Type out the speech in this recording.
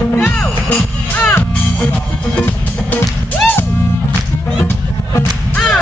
Go!